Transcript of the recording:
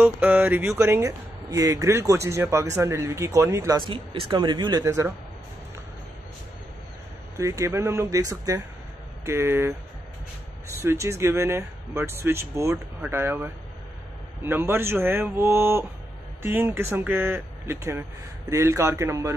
लोग रिव्यू करेंगे ये ग्रिल कोचेज हैं पाकिस्तान रेलवे की इकॉनमी क्लास की, इसका हम रिव्यू लेते हैं ज़रा। तो ये केबल में हम लोग देख सकते हैं कि स्विचेस गिवन है but switch board हटाया हुआ है। नंबर जो है वो तीन किस्म के लिखे हुए हैं, रेल कार के नंबर।